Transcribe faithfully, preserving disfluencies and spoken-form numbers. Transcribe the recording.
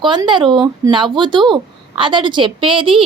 కొందరు నవ్వుతూ అతడు చెప్పేది.